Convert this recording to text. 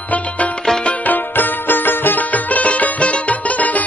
(no speech)